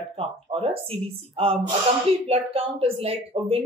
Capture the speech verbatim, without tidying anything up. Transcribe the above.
Count or a C B C. Um, a complete blood count is like a window.